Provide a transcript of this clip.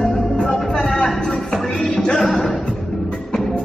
The path to freedom.